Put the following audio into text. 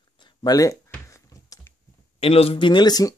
¿Vale? En los viniles.